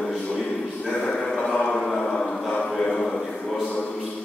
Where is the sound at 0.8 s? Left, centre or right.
Left.